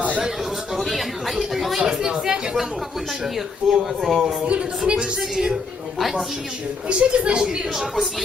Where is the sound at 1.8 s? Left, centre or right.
Centre.